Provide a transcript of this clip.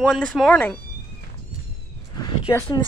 One this morning. Just in the